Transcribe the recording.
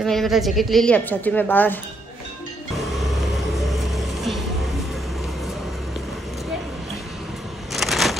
मैंने मेरा जैकेट ले लिया, अब जाती हूँ मैं बाहर।